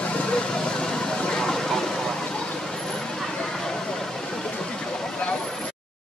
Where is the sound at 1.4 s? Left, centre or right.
Centre.